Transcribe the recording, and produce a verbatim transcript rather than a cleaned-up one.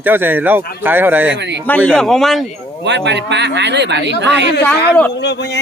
เจ้าใจเราขายเท่าใด มันเรื่องของมัน ว่าบาดปลาขายเลยบาดนี้ ห้าสิบสามเอาโลด